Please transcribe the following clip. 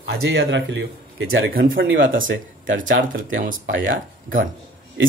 આજે યાદ રાખી લ્યો કે જ્યારે ઘનફળની વાત હશે ત્યારે 4/3 પાઈ આર ઘન.